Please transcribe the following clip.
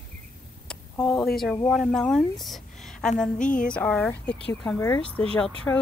All these are watermelons. And then these are the cucumbers, the Geltro